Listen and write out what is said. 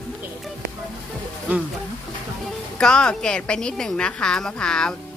ก็แก่ไปนิดหนึ่งนะคะมะพร้าว